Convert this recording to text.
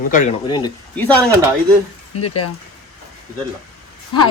ഒന്ന് കഴുകണം. ഒരു മിനിറ്റ്. ഈ സാധനം കണ്ട, ഇത് എന്തുട്ടാ? ഇതല്ല.